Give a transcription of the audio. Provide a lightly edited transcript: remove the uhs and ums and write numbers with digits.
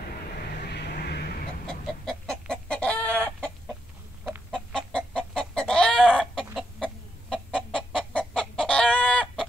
(no speech)